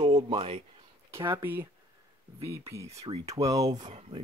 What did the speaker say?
Sold my Capy VP312. My